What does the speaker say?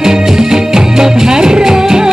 Mengharap.